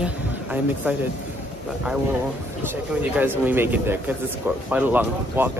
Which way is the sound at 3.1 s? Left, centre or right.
Centre.